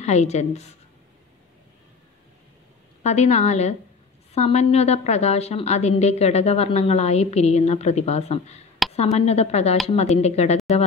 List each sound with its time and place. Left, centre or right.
0.0 s a woman's voice: left
3.0 s a woman's voice: left